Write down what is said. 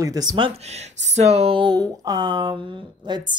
This month. So let's